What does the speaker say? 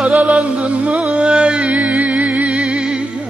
Yaralandın mı ey?